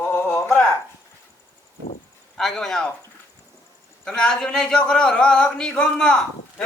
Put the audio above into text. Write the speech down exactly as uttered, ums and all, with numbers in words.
અમરા આગેવાન આવો. તમે આગેવાન નહીં જો કરો રો હક ની ગામમાં.